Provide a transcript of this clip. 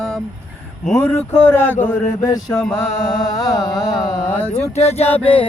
মূর্খরা গড়বে সমাজ, উঠে যাবে।